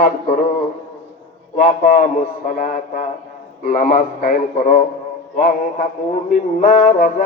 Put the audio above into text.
করো, ওয়াকামুস সালাতা, নামাজ কায়েম করো, ওয়ানফাকু মিম্মা।